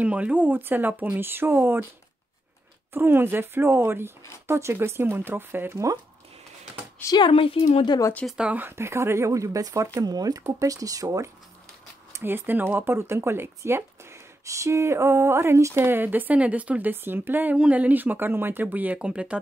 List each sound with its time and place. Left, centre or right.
0.0 s speech: centre
2.9 s speech: right
7.1 s speech: left
8.4 s speech: centre
8.6 s speech: right
10.0 s speech: right
12.2 s speech: right